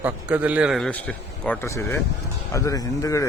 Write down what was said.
ಪಕ್ಕದಲ್ಲೇ railway quarters ಇದೆ. ಅದರ ಹಿಂದ್ಗಡೆ.